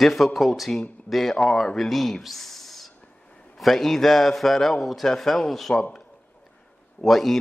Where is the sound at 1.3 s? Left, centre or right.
Centre.